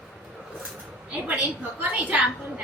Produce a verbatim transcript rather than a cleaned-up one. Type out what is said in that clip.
એ પણ એમ ધક્કો નહીં, જા આમ.